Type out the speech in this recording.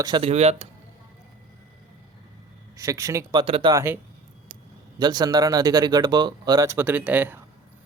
लक्षात घेऊयात. शैक्षणिक पात्रता आहे जलसंधारण अधिकारी गट ब अराजपत्रित आहे.